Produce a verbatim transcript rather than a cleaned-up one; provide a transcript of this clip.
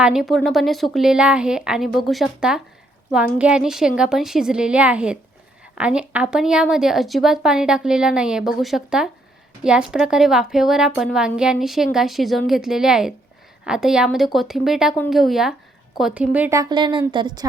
पाणी पूर्णपणे सुकलेलं आहे आणि बघू शकता वांगे आणि शेंगा पण शिजलेले आहेत आणि आपण यामध्ये अजिबात पाणी टाकलेलं नाही आहे. बघू शकता याच प्रकारे वाफेवर आपण वांगे आणि शेंगा शिजवून घेतलेले आहेत. आता यामध्ये कोथिंबीर टाकून घेऊया. कोथिंबीर टाकल्यानंतर छान.